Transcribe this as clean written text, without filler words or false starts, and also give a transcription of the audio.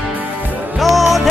Lord.